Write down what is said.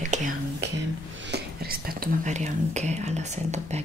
Che anche rispetto magari anche alla side bag.